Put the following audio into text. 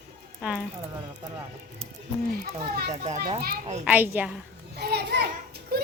હા. હળવળ કરવાનો. તો દાદા. આઈ જા.